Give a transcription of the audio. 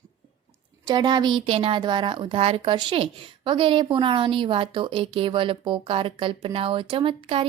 ચઢાવી તેના દ્વારા ઉદ્ધાર કરશે વગેરે પુરાણોની વાતો એ કેવલ પોકાર કલ્પનાઓ, ચમત્કારી.